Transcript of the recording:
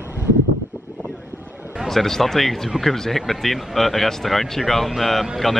We zijn de stad ingedoken, we zijn eigenlijk meteen een restaurantje gaan.